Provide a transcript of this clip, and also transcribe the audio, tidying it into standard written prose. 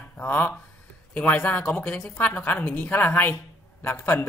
Đó. Thì ngoài ra có một cái danh sách phát nó khá là, mình nghĩ khá là hay, là cái phần.